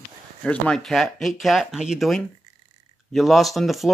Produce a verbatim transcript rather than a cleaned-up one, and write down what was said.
Here's my cat. Hey, cat, how you doing? You lost on the floor?